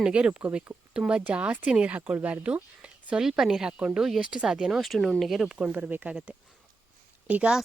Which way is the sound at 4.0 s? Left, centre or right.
Centre.